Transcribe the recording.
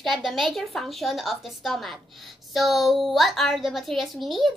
Describe the major function of the stomach. So, what are the materials we need?